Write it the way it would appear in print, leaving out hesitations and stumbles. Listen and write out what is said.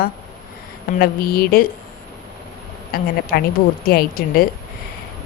നമ്മുടെ വീട് അങ്ങനെ പണി പൂർത്തിയായിട്ടുണ്ട്.